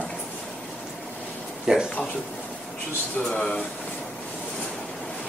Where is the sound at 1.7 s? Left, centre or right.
Centre.